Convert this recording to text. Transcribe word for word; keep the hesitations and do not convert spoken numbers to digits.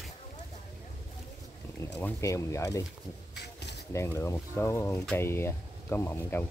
Quán keo mình gửi đi. Đang lựa một số cây có mộng cao.